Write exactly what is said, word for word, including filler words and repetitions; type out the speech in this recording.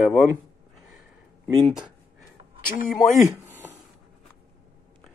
Van, mint Csímai.